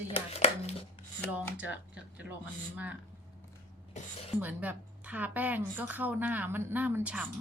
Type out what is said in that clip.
อยากกินลองจะลองอันนี้มาก เหมือนแบบทาแป้งก็เข้าหน้ามันหน้ามันฉ่ำ